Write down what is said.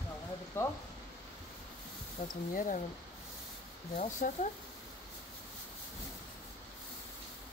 Nou, we hebben toch dat we hem hier even delsette.